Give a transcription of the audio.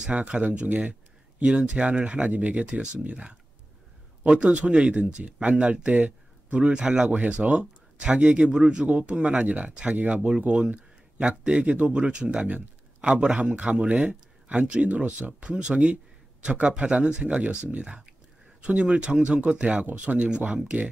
생각하던 중에 이런 제안을 하나님에게 드렸습니다. 어떤 소녀이든지 만날 때 물을 달라고 해서 자기에게 물을 주고 뿐만 아니라 자기가 몰고 온 약대에게도 물을 준다면 아브라함 가문의 안주인으로서 품성이 적합하다는 생각이었습니다. 손님을 정성껏 대하고 손님과 함께